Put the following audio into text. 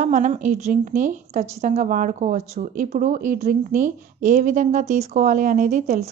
మనం ఈ డ్రింక్ని ఖచ్చితంగా వాడుకోవచ్చు. ఇప్పుడు ఈ డ్రింక్ని ఏ విధంగా తీసుకోవాలి అనేది తెలుసు.